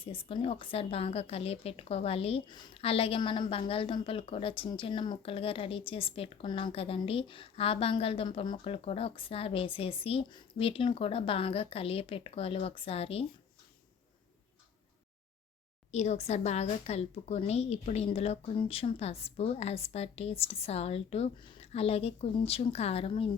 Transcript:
వేసుకొని ఒకసారి బాగా కలిపి పెట్టుకోవాలి. అలాగే మనం బంగాళదుంపలు కూడా చిన్న చిన్న ముక్కలుగా రెడీ చేసి పెట్టుకున్నాం కదండి, ఆ బంగాళదుంప ముక్కలు కూడా ఒకసారి వేసేసి వీటిని కూడా బాగా కలియ పెట్టుకోవాలి ఒకసారి. ఇది ఒకసారి బాగా కలుపుకొని ఇప్పుడు ఇందులో కొంచెం పసుపు, as per taste salt, అలాగే కొంచెం కారం.